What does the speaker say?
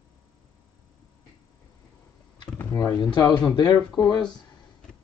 Alright, Yuntao's not there, of course.